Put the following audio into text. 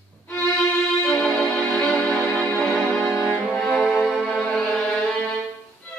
(no speech)